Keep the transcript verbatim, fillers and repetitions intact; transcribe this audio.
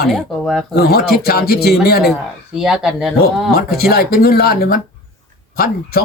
นี่ ก็ว่า เออฮอดสิบสาม สิบสี่เมียนี่ เสียกันแล้ว โอ้ เนาะ มันก็สิไล่เป็นเงินล้านนี่มันพันสอง.